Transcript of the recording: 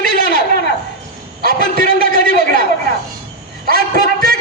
कधी जाणार? आपण तिरंगा कधी बघणार? आज प्रत्येक.